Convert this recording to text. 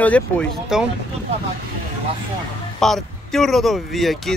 Depois. Então, partiu rodovia aqui.